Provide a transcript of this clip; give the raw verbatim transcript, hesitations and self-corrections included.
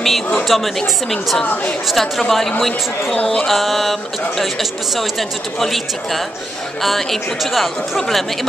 Amigo Dominic Symington está a trabalhar muito com uh, as, as pessoas dentro da política uh, em Portugal. O problema é.